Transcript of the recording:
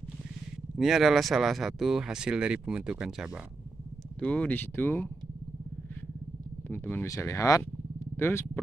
Ini adalah salah satu hasil dari pembentukan cabang. Tuh di situ teman-teman bisa lihat. Terus.